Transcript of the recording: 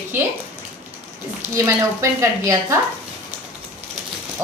देखिए ये मैंने ओपन कर दिया था।